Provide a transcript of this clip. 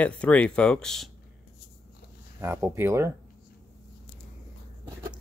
At 3, folks. Apple peeler.